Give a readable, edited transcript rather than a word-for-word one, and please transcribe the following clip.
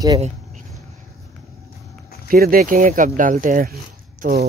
फिर देखेंगे कब डालते हैं। तो।